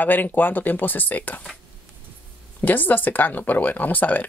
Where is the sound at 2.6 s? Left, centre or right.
Left.